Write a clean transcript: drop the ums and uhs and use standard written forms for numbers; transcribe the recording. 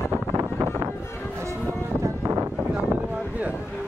Şimdi onların kendi binaları vardı ya.